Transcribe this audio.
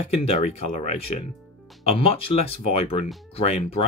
Secondary coloration. A much less vibrant grey and brown.